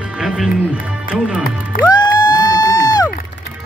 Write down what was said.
Evan Dona. Woo!